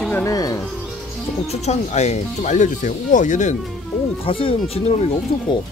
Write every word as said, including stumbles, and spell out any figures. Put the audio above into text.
보시면은 조금 추천, 아예 좀 알려주세요. 우와, 얘는 오, 가슴 지느러미가 엄청 커.